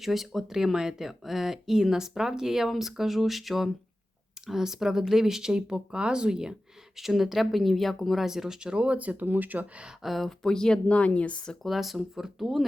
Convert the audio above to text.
Щось отримаєте. І насправді я вам скажу, що справедливість ще й показує, що не треба ні в якому разі розчаровуватися, тому що в поєднанні з колесом фортуни.